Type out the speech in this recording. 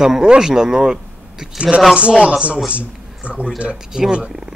можно, но... Такие... Да там слон на c8 какой-то. Такие вот.